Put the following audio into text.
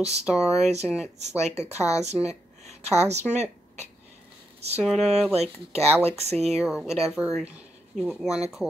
Stars, and it's like a cosmic sort of like galaxy or whatever you would want to call.